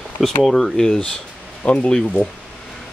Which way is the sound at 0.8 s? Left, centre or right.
Centre.